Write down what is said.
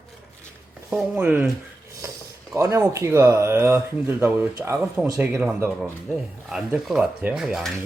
통을 꺼내 먹기가 힘들다고 작은 통 3개를 한다 그러는데 안 될 것 같아요, 양이.